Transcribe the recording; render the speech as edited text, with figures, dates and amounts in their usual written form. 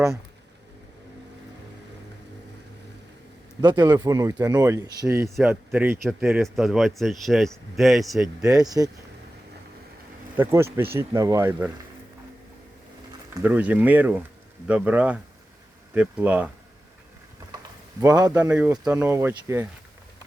Дотелефонуйте 063 426 10 10. Також пишіть на Viber. Друзі, миру, добра, тепла. Вага даної установочки.